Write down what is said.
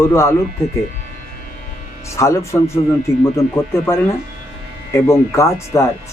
সৌর আলোক থেকে সালোক সংশ্লেষণ ঠিক মতন করতে পারে না এবং গাছ তার।